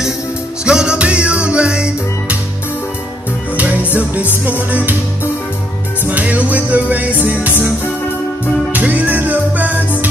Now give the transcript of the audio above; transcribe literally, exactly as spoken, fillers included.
It's gonna be alright. I rise up this morning, smile with the rising sun. Three little birds.